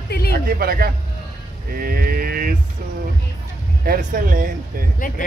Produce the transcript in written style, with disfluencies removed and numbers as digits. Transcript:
Aquí para acá. Eso. Excelente.